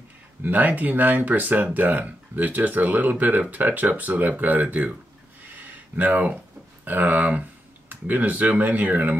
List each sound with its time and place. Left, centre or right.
0.4 s speech: right
5.6 s a sound: right
7.9 s speech: right